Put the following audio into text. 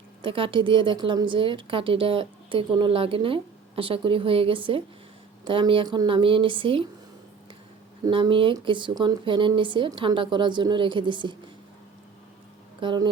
তা কাঠি দিয়ে দেখলাম যে কাঠিটাতে কোনো লাগে নাই, আশা করি হয়ে গেছে। তাই আমি এখন নামিয়ে নিছি। নামিয়ে কিছুক্ষণ ফ্যানের নিচে ঠান্ডা করার জন্য রেখে দিছি, কারণ।